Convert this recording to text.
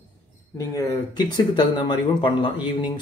நீங்கள் கிட்ஸுக்கு தகுந்த மாதிரியும் பண்ணலாம். ஈவினிங்.